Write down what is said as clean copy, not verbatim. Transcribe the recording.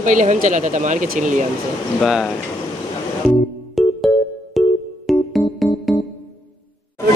पहले हम चलाता था, मार के छीन लिया हमसे। बाय।